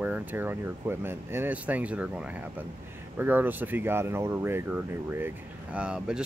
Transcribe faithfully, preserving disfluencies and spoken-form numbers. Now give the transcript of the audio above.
Wear and tear on your equipment, and it's things that are gonna happen regardless if you got an older rig or a new rig. Uh, but just